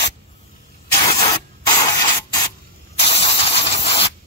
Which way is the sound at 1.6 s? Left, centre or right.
Centre.